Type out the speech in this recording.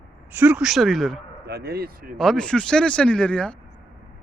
Sür kuşları ileri. Ya nereye süreyim? Abi sürsene sen ileri ya.